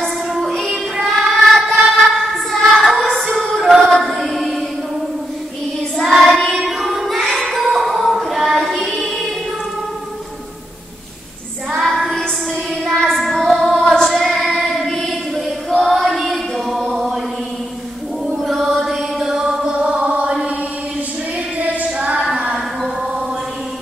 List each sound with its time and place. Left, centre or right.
0.3 s music: centre
0.9 s child singing: centre
1.8 s a sound: centre
3.5 s music: centre
5.9 s child singing: centre
6.6 s singing: centre
11.8 s child singing: centre
18.2 s chant: centre
21.5 s child singing: right
22.3 s a sound: centre